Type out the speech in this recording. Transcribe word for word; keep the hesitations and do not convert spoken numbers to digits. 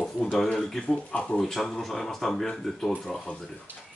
Conjuntamente en el equipo, aprovechándonos además también de todo el trabajo anterior.